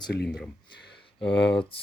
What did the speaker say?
Циліндром.